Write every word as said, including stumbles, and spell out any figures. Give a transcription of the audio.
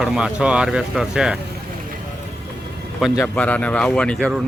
માં છ હાર્વેસ્ટર છે. પંજાબ વાળાને હવે આવવાની જરૂર.